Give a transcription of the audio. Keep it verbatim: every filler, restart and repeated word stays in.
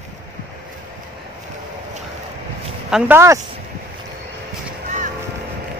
Ang taas!